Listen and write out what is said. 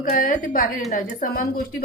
काय आहे ते बाहेर येणार. जे समान गोष्टी.